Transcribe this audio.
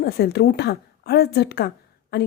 असेल तर उठा, आळस झटका आणि.